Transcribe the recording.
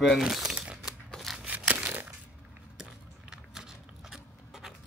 Ravens.